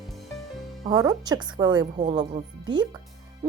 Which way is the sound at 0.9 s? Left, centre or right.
Centre.